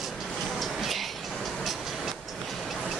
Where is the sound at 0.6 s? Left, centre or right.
Centre.